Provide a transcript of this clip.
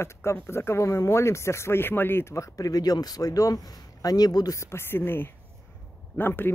За кого мы молимся в своих молитвах, приведем в свой дом, они будут спасены. Нам.